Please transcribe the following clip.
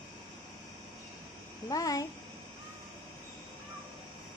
Bye.